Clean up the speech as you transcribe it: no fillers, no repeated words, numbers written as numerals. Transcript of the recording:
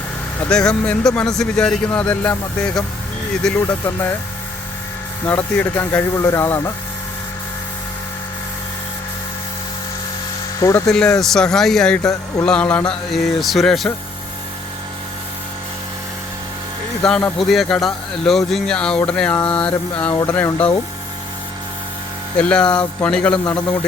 അദ്ദേഹം എന്ത് മനസ്സ് വിചാരിക്കുന്നു അതെല്ലാം അദ്ദേഹം ഇതിലൂടെ തന്നെ നടത്തിയെടുക്കാൻ കഴിവുള്ള ഒരാളാണ്. കൂട്ടത്തിൽ സഹായിയായിട്ട് ഉള്ള ആളാണ് ഈ സുരേഷ്. ഇതാണ് പുതിയ കട. ലോജിങ് ഉടനെ ഉണ്ടാവും. എല്ലാ പണികളും നടന്നുകൊണ്ട്.